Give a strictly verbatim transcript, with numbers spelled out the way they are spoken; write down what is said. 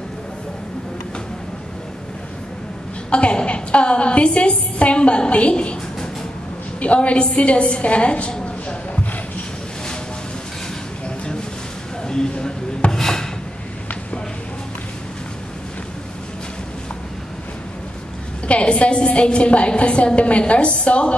Okay, um, this is stem batik. You already see the sketch. Okay, the size is eighteen by eighteen centimeters. So.